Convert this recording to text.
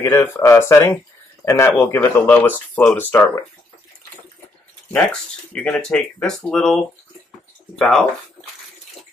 Negative setting, and that will give it the lowest flow to start with. Next, you're going to take this little valve.